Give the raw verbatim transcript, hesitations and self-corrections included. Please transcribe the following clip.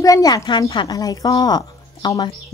พื่อนอยากทานผักอะไรก็เอามา